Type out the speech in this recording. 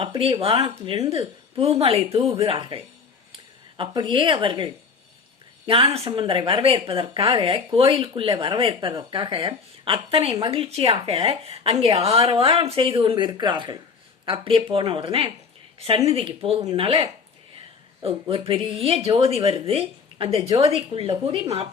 அப்படியே வானத்திலிருந்து பூமலை தூவுகிறார்கள். அப்படியே அவர்கள் ஞானசம்பந்தரை வரவேற்பதற்காக, கோயிலுக்குள்ளே வரவேற்பதற்காக அத்தனை மகிழ்ச்சியாக அங்கே ஆரவாரம் செய்து கொண்டு இருக்கிறார்கள். அப்படியே போன உடனே சந்நிதிக்கு போகும்னால ஒரு பெரிய ஜோதி வருது. அந்த ஜோதிக்குள்ள கூடி.